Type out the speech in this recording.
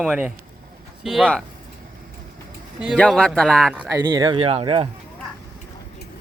มื้อนี้ ว่า อย่าว่าตลาดไอ้นี่เด้อพี่น้องเด้อ